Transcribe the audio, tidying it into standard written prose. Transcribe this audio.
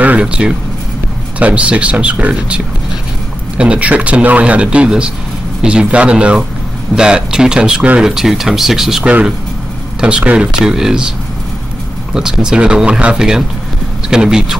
Root of 2 times 6 times square root of 2. And the trick to knowing how to do this is you've got to know that 2 times square root of 2 times 6 to square root of times square root of 2 is, let's consider the 1/2 again, it's going to be